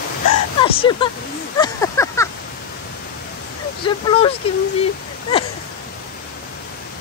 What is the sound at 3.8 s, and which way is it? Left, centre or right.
Speech, centre.